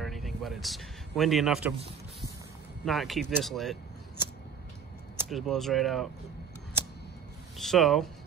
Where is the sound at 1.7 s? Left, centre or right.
Right.